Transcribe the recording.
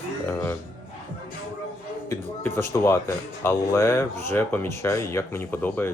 підлаштувати, але вже помічаю, як мені подобається.